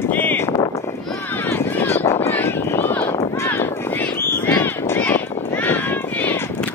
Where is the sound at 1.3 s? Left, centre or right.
Left.